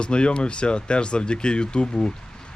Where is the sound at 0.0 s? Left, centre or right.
Left.